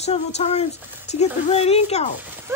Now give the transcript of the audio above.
Several times to get the red ink out.